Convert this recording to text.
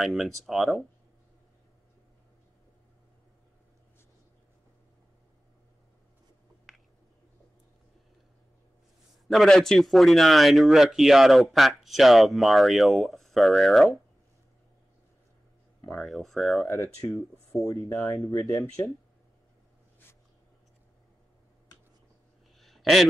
Alignments auto. Number 249, rookie auto patch of Mario Ferrero. Mario Ferrero at a 249 redemption. And